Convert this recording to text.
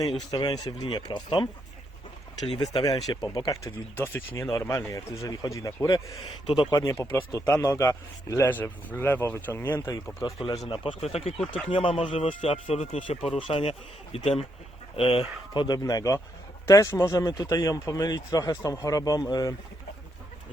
I ustawiają się w linię prostą, czyli wystawiają się po bokach, czyli dosyć nienormalnie, jak jeżeli chodzi na kurę. Tu dokładnie po prostu ta noga leży w lewo wyciągnięta i po prostu leży na poszkwie. Taki kurczyk nie ma możliwości absolutnie się poruszania i tym podobnego. Też możemy tutaj ją pomylić trochę z tą chorobą.